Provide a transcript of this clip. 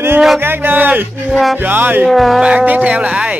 Đi vô khác đi. Rồi, bạn tiếp theo là ai?